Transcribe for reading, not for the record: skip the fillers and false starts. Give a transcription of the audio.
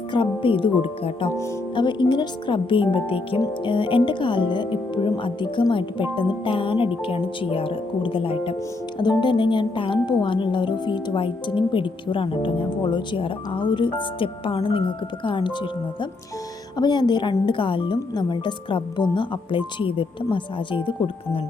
Scrub ചെയ്ത് കൊടുക്കുക കേട്ടോ. അപ്പോൾ ഇങ്ങനെ സ്ക്രബ് ചെയ്യുമ്പോഴത്തേക്കും എന്റെ കാലിൽ എപ്പോഴും അധികമായിട്ട് പെട്ടെന്ന് ടാൻ അടിക്കുകയാണ് ചെയ്യാറ് കൂടുതലായിട്ട്. അതുകൊണ്ട് തന്നെ ഞാൻ ടാൻ പോകാനുള്ള ഒരു ഫീറ്റ് വൈറ്റനിങ് പെഡിക്യൂറാണ് കേട്ടോ ഞാൻ ഫോളോ ചെയ്യാറ്. ആ ഒരു സ്റ്റെപ്പാണ് നിങ്ങൾക്കിപ്പോൾ കാണിച്ചു തരുന്നത്. അപ്പോൾ ഞാൻ രണ്ട് കാലിലും നമ്മളുടെ സ്ക്രബ് ഒന്ന് അപ്ലൈ ചെയ്തിട്ട് മസാജ് ചെയ്ത് കൊടുക്കുന്നുണ്ട്.